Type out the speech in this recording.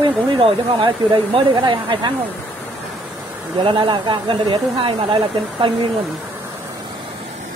Nguyên cũng đi rồi chứ không phải là chưa đi, mới đi ở đây 2 tháng thôi. Giờ lên đây là gần địa thứ hai mà đây là trên Tây Nguyên mình.